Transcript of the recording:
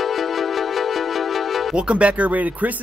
Welcome back, everybody, to Chris's